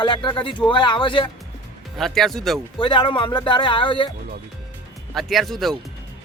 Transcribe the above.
Collector કદી જોવાય આવે છે? અત્યારે શું થયું? કોઈ દાડો મામલતદારે આવ્યો છે? અત્યારે શું થયું?